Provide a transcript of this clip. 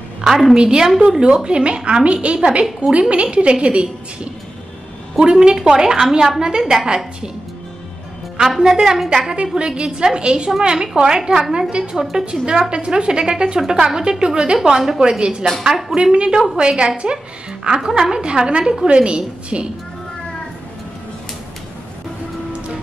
R medium to low ফ্লেমে আমি এইভাবে 20 মিনিট রেখে দিচ্ছি। 20 মিনিট পরে আমি আপনাদের দেখাচ্ছি। আপনাদের আমি দেখাতে ভুলে গিয়েছিলাম, এই সময় আমি কড়াইয়ের ঢাকনার যে ছোট্ট ছিদ্র একটা ছিল সেটাকে একটা ছোট্ট কাগজের টুকরো দিয়ে বন্ধ করে দিয়েছিলাম। আর 20 মিনিটও হয়ে গেছে। এখন আমি ঢাকনাটি খুলে নিচ্ছি।